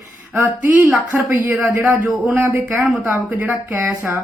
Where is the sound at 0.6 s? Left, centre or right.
Right.